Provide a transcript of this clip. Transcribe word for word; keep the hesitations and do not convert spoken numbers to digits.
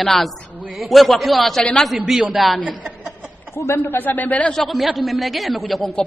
Nazi. Wewe kwa kiona chale nazi mbio ndani. Kumbe mtu kashabembelezwa kwa miatu imemlegea imekuja kwa.